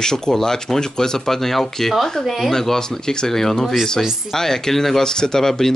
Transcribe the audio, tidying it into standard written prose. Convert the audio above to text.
Chocolate, um monte de coisa pra ganhar o quê? Ó, que eu ganhei. Um negócio. O que que você ganhou? Eu não vi isso aí. Ah, é aquele negócio que você tava abrindo.